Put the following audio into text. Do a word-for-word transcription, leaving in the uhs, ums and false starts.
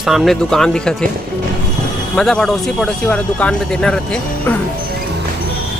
सामने दुकान दिखत है, मतलब अड़ोसी पड़ोसी वाला दुकान में देना रहते।